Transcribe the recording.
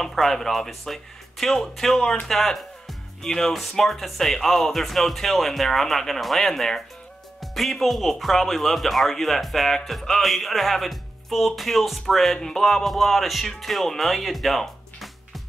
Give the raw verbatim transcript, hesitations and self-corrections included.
Private, obviously. Teal, teal aren't that, you know, smart to say, oh, there's no teal in there, I'm not gonna land there. People will probably love to argue that fact of, oh, you gotta have a full teal spread and blah, blah, blah to shoot teal. No, you don't.